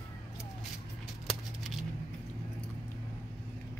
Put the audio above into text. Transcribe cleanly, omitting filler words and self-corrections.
(no speech)